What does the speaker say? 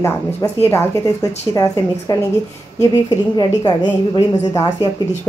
लाल मिर्च, बस ये डाल के तो इसको अच्छी तरह से मिक्स कर लेंगे। ये भी फिलिंग रेडी कर रहे हैं, ये भी बड़ी मज़ेदार सी आपकी डिश।